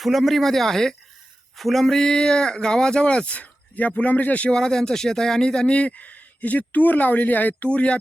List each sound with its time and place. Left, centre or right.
0.0 s speech: centre; by 4.4 s left
4.4 s speech: centre
5.7 s speech: left
7.7 s speech: left